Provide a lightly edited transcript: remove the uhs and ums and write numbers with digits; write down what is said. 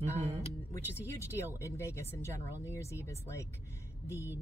Which is a huge deal in Vegas in general. New Year's Eve is like the